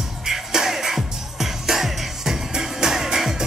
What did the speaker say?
(no speech)